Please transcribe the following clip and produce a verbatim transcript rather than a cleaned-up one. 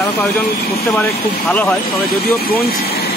আরও কয়েকজন করতে পারে খুব ভালো হয়। তবে যদিও ব্রোঞ্জ।